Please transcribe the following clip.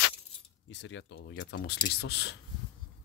Y sería todo, ya estamos listos.